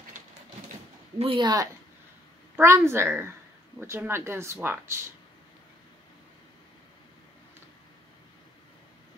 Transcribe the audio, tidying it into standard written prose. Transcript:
We got bronzer, which I'm not going to swatch.